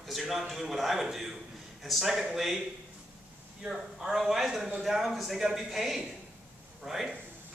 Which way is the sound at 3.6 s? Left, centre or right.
Centre.